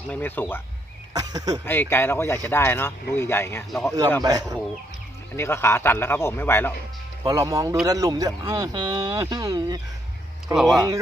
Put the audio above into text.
ไม่สุกอ่ะ ไอ้ไกลเราก็อยากจะได้เนาะลูกใหญ่ๆเงี้ยเราก็เอื้อมไปโอ้โหอันนี้ก็ขาสั่นแล้วครับผมไม่ไหวแล้ว พอเรามองดูด้านหลุมเนี่ยอื้อหือ ก็แบบว่า